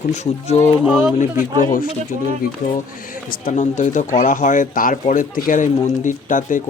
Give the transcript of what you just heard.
সূর্য মানে বিগ্রহ, সূর্যদেবের বিগ্রহ স্থানান্তরিত করা হয়, তারপরের থেকে আর এই মন্দিরটাতে।